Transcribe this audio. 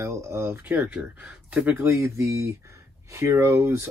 Of character. Typically, the heroes